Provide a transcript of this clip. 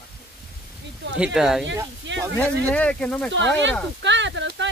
Y todavía. Todavía que no me cuadra. En tu cara te lo está.